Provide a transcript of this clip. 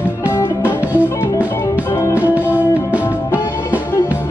(no speech)